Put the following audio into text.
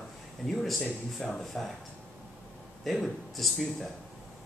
And you were to say that you found a fact, they would dispute that.